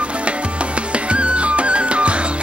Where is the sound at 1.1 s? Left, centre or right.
Right.